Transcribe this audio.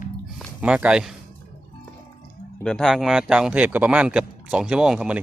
มาไกล เดินทางมาจากกรุงเทพก็ประมาณเกือบ2 ชั่วโมงครับมื้อนี้